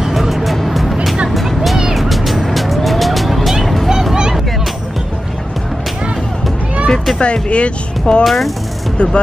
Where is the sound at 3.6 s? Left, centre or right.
Centre.